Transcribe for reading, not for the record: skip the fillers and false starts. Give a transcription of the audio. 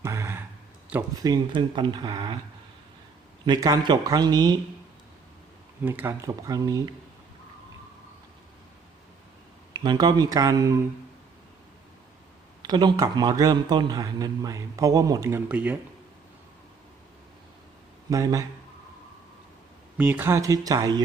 มาจบสิ้นซึ่งปัญหา ในการจบครั้งนี้ มันก็มีการ ก็ต้องกลับมาเริ่มต้นหาเงินใหม่เพราะว่าหมดเงินไปเยอะ ได้ไหม มีค่าใช้จ่ายเยอะ